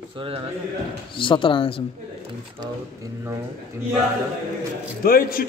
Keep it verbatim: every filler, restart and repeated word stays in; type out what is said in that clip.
सोह्रजना छ। सत्रजना छौँ। तिन छ, तिन नौ, तिन बाह्र। दही।